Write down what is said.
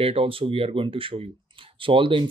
That also we are going to show you. So all the